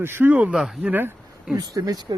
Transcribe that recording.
Şu yolda yine üstte Meçka.